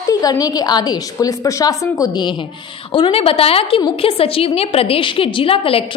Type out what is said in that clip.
करने के आदेश पुलिस प्रशासन को दिए हैं। उन्होंने बताया कि मुख्य सचिव ने प्रदेश के जिला कलेक्टर।